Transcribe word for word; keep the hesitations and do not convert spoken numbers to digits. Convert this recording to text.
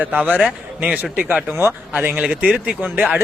தவற நீங்க சுட்டி காட்டுங்க. அதை எங்களுக்கு திருத்தி கொண்டு அடுத்த.